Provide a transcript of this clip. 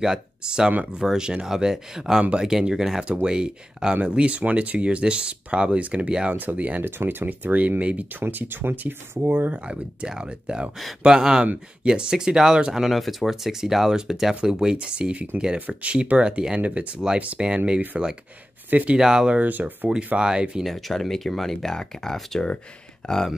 Got some version of it. But again, you're going to have to wait at least 1 to 2 years. This probably is going to be out until the end of 2023, maybe 2024. I would doubt it though. But yeah, $60. I don't know if it's worth $60, but definitely wait to see if you can get it for cheaper at the end of its lifespan, maybe for like $50 or $45. You know, try to make your money back after.